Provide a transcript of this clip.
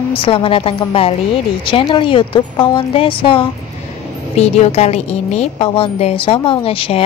Selamat datang kembali di channel YouTube Pawon Deso. Video kali ini Pawon Deso mau nge-share.